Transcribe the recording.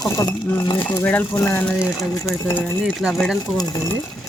మీకు వెడల్పు ఉన్నది అన్నది ఇట్లా చూపెడుతుంది చూడండి, ఇట్లా వెడల్పుగా ఉంటుంది.